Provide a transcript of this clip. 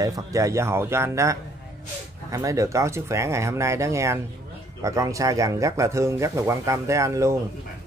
Phật trời gia hộ cho anh đó, anh mới được có sức khỏe ngày hôm nay đó nghe anh. Bà con xa gần rất là thương, rất là quan tâm tới anh luôn.